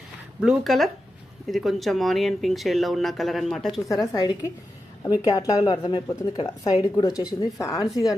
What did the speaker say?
Blue colour, ఇది కొంచెం onion pink షేడ్లో ఉన్న కలర్ అనమాట. చూసారా సైడ్కి మీకు క్యాట్లాగ్లో అర్థమైపోతుంది. ఇక్కడ సైడ్కి కూడా వచ్చేసింది ఫ్యాన్సీగా.